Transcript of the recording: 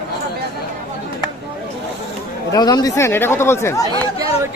এটাও দাম দিচ্ছেন? এটা কত বলছেন?